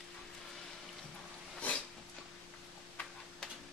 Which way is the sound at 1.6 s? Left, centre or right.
Left.